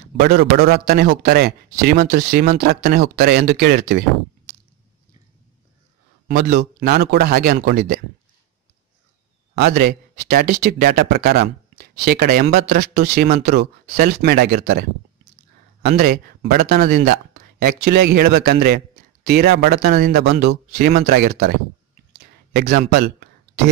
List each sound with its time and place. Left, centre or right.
0.2 s speech: right
6.2 s speech: right
9.6 s speech: right
22.2 s a sound: right